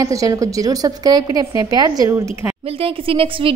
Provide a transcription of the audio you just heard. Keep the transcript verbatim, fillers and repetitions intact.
तो चैनल को जरूर सब्सक्राइब करें, अपने प्यार जरूर दिखाएं। मिलते हैं किसी नेक्स्ट वीडियो।